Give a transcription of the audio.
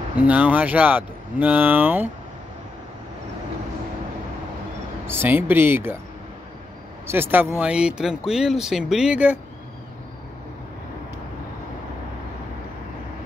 Não, Rajado, não. Sem briga. Vocês estavam aí tranquilos, sem briga.